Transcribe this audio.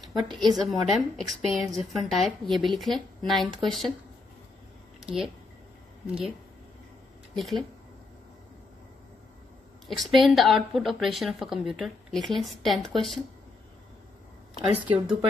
What is a modem, explain different type, ये भी लिख लें। नाइन्थ क्वेश्चन ये लिख लें। Explain the output operation of a computer लिख लें 10th question. और इसकी उर्दू।